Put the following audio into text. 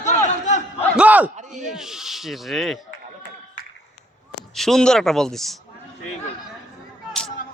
গোল! রে, সুন্দর একটা বল দিস.